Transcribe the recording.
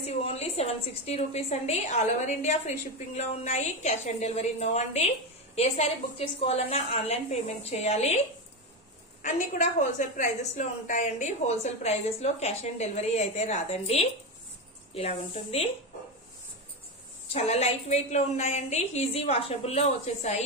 Only 760 rupees అండి. All over India free shipping లో ఉన్నాయి. Cash on delivery no అండి. ఏ సారీ బుక్ చేసుకోవాలన్నా ఆన్లైన్ పేమెంట్ చేయాలి. అన్ని కూడా హోల్సేల్ ప్రైజెస్ లో ఉంటాయండి. హోల్సేల్ ప్రైజెస్ లో cash on delivery అయితే రాదండి. ఇలా ఉంటుంది. చాలా లైట్ వెయిట్ లో ఉన్నాయండి. ఈజీ వాషబుల్ లో వచ్చేసాయి.